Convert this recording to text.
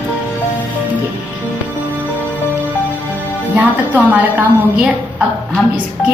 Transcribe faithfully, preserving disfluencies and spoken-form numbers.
ये यहाँ तक तो हमारा काम हो गया। अब हम इसके।